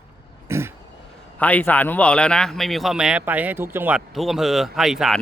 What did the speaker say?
ภาคอีสานผมบอกแล้วนะ ไม่มีข้อแม้ไปให้ทุกจังหวัดทุกอำเภอภาคอีสาน